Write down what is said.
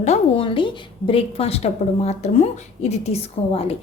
Only breakfast అప్పుడు మాత్రము ఇది తీసుకోవాలి.